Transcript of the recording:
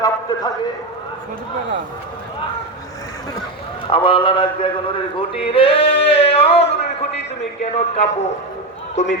কাঁপতে থাকে। আমার আল্লাহ রাখবে এখন নূরের খুঁটি রে, ও নূরের খুঁটি, তুমি কেন কাঁপো? তুমি